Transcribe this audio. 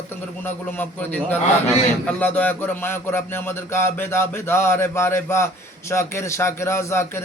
গুনাহগুলো মাফ করে দিন আল্লাহ। আল্লাহ দয়া করে মায়া করে আপনি আমাদেরকে আবেদ আবেদা আরেফ আরেফা শাকের শাকেরা জাকের।